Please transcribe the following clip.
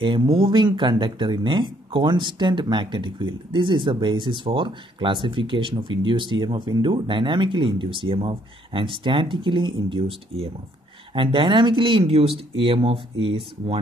A moving conductor in a constant magnetic field. This is the basis for classification of induced EMF into dynamically induced EMF and statically induced EMF. And dynamically induced EMF is